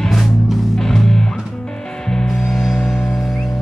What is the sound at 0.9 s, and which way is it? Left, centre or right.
Music, centre.